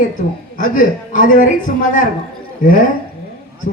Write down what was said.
ஏத்துவோம். அது அது வரைக்கும் சும்மா தான் இருக்கும். ஏ.